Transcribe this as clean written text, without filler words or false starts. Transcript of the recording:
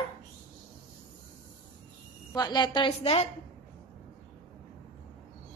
What letter is that?